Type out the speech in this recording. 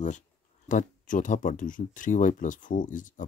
ད་चौथा part དུ་ 3y plus 4 is a